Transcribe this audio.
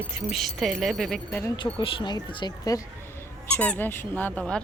70 TL, bebeklerin çok hoşuna gidecektir. Şöyle şunlar da var.